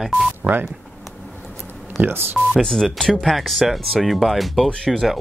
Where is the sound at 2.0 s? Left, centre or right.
Right.